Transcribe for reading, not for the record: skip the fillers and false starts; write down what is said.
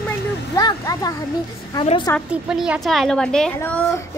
My new vlog. आज हामी हाम्रो साथी पनि यहाँ छ। हेलो भन्ने। हेलो।